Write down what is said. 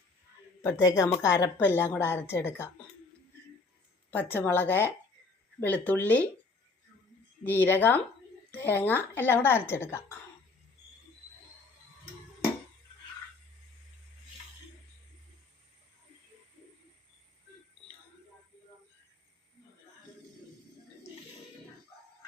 അപ്പോഴത്തേക്ക് നമുക്ക് അരപ്പെല്ലാം കൂടെ അരച്ചെടുക്കാം. പച്ചമുളക്, വെളുത്തുള്ളി, ജീരകം, തേങ്ങ എല്ലാം കൂടെ അരച്ചെടുക്കാം.